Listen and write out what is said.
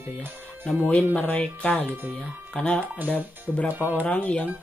Ya, nemuin mereka gitu ya, karena ada beberapa orang yang